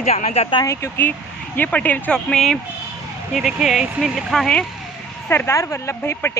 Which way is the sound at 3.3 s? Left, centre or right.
Centre.